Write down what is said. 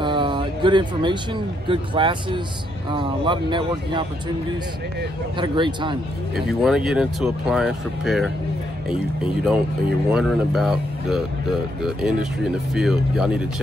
Good information, good classes, a lot of networking opportunities. Had a great time. If you want to get into appliance repair and you're wondering about the industry and the field, y'all need to check.